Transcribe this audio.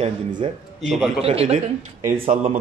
Kendinize. Çok İyi bakın. Çok iyi dikkat edin. bakın. El sallama.